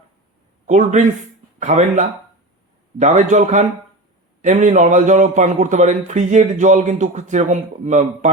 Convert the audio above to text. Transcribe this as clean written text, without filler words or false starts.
Cold drinks খাবেন না, ডাবের জল খান, এমনি নর্মাল জলও পান করতে পারেন। ফ্রিজের জল কিন্তু সেরকম পান।